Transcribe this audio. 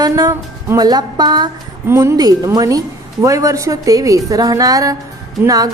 मलाप्पा मुंदीन मणी, वय वर्ष 23, राहणार.